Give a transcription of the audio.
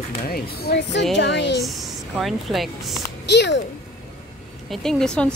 Nice. Oh, it's so giant. Cornflakes. Ew. I think this one's